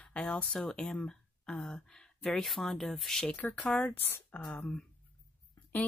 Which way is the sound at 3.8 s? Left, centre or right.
Left.